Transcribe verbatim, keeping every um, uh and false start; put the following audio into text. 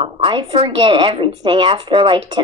I forget everything after like ten.